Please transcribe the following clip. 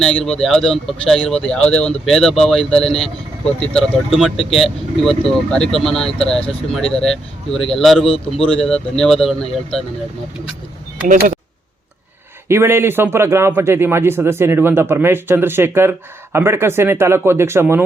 ಆಗಿರ್ಬೋದು, ಯಾವುದೇ ಒಂದು ಪಕ್ಷ ಆಗಿರ್ಬೋದು, ಯಾವುದೇ ಒಂದು ಭೇದ ಭಾವ ಇಲ್ದಲೇ ಇವತ್ತು ಈ ಥರ ದೊಡ್ಡ ಮಟ್ಟಕ್ಕೆ ಇವತ್ತು ಕಾರ್ಯಕ್ರಮನ ಈ ಥರ ಯಶಸ್ವಿ ಮಾಡಿದ್ದಾರೆ. ಇವರಿಗೆಲ್ಲರಿಗೂ ತುಂಬ ಹೃದಯದ ಧನ್ಯವಾದಗಳನ್ನ ಹೇಳ್ತಾ ನಾನು ಎರಡು ಮಾತು ಮುಗಿಸ್ತೀನಿ. ಈ ವೇಳೆಯಲ್ಲಿ ಸೋಂಪುರ ಗ್ರಾಮ ಪಂಚಾಯಿತಿ ಮಾಜಿ ಸದಸ್ಯ ನಿಡುವಂದ ಪರಮೇಶ್, ಚಂದ್ರಶೇಖರ್, ಅಂಬೇಡ್ಕರ್ ಸೇನೆ ತಾಲೂಕು ಅಧ್ಯಕ್ಷ ಮನು.